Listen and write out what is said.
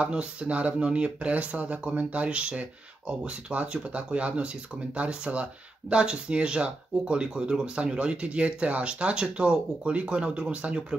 Javnost naravno nije prestala da komentariše ovu situaciju, pa tako javnost je iskomentarisala da će Snježa, ukoliko je u drugom stanju, roditi dijete, a šta će to ukoliko je ona u drugom stanju.